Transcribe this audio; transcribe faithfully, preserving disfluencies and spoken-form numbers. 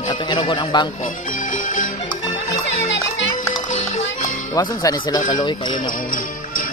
Atong irogon ang bangko. Iwason sa ni sila kaluoy kayo na oh.